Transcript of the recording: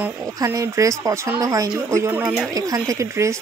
ওখানে ড্রেস পছন্দ হয়নি, ওই জন্য আমি এখান থেকে ড্রেস।